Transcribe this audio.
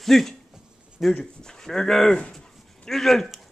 Luigi. Luigi. Luigi. Luigi.